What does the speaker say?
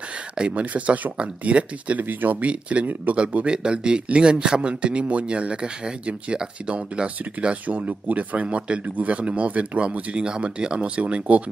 Ay manifestation en direct ci télévision bi ci lañu dogal boobee dal di li nga xamante ni moo ñeel nag xeex jëm ci accident de la circulation, le coup de frein mortel du gouvernement, 23 mesures yi nga xamante ni annoncé wu nañ ko.